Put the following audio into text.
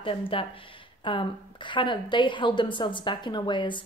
Them that kind of they held themselves back in a way as